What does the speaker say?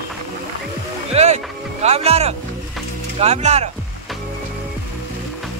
ए, काय बोला रे? काय बोला रे?